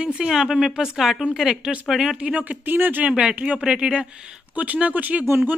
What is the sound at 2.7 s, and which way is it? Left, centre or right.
Speech, right.